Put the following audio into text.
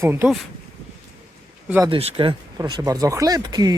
Funtów za dyszkę. Proszę bardzo, chlebki.